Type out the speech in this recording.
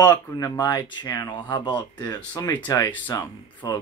Welcome to my channel. How about this? Let me tell you something, folks.